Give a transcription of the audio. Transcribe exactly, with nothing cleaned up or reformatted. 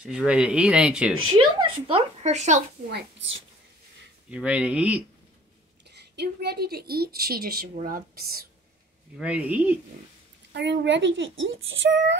She's ready to eat, ain't you? She almost burnt herself once. You ready to eat? You ready to eat? She just rubs. You ready to eat? Are you ready to eat, Sarah?